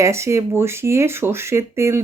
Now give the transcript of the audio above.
গ্যাসে বসিয়ে সর্ষের তেল।